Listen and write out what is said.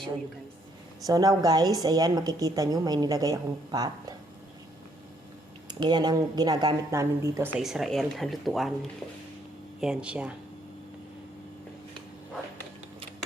Show you guys. So now guys, ayan, makikita nyo may nilagay akong pot. Ganyan ang ginagamit namin dito sa Israel na lutuan. Yan siya.